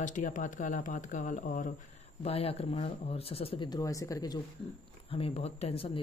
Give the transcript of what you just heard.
राष्ट्रीय आपातकाल, आपातकाल और बाह्य आक्रमण और सशस्त्र विद्रोह, ऐसे करके जो हमें बहुत टेंशन।